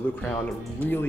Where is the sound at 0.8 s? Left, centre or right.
Left.